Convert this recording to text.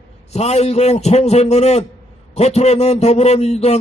4.10 총선거는 겉으로는 더불어민주당.